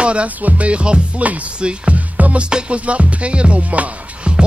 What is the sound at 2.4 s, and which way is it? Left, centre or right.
Music, right.